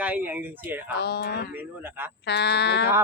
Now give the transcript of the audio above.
ก่อย่างจังซี่ค่ะ อ๋อ เมนูนะคะ ค่ะ